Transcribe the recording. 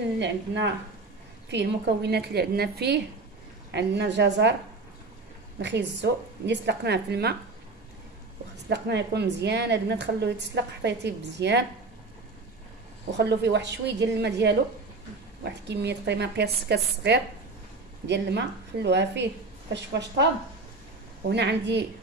اللي عندنا فيه المكونات اللي عندنا فيه، عندنا جزر الخيزو اللي سلقناه في الماء، سلقناه يكون مزيان البنات، خلوه يتسلق حتى يطيب مزيان، وخلوه فيه واحد شوية ديال الماء ديالو، واحد الكمية تقريبا قياس كاس صغير ديال الماء خلوها فيه فاش طاب. وهنا عندي.